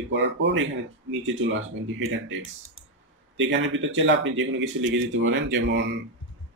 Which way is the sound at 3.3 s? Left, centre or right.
Right.